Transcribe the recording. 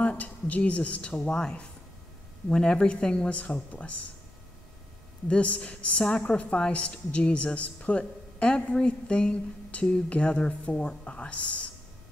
Jesus to life when everything was hopeless. This sacrificed Jesus put everything together for us.